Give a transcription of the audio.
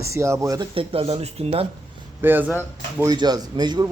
Siyah boyadık. Tekrardan üstünden beyaza boyayacağız. Mecbur.